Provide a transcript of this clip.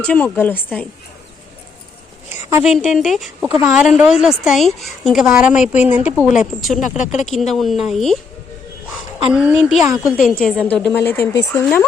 మొగ్గలు వస్తాయి. అవేంటంటే ఒక వారం రోజులు వస్తాయి. ఇంకా వారం అయిపోయిందంటే పువ్వులు అయిపోతుంది. చూడండి, అక్కడక్కడ కింద ఉన్నాయి. అన్నింటి ఆకులు తెంచేద్దాం. దొడ్డు మళ్ళీ తెంపేస్తున్నాము.